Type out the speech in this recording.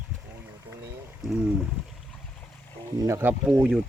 ปูอยู่ตรงนี้ นี่นะครับ ปูอยู่